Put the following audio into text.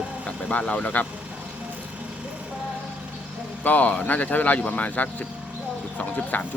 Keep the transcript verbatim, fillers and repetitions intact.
กลับไปบ้านเรานะครับ ก็น่าจะใช้เวลาอยู่ประมาณสักสิบ สิบสอง สิบสาม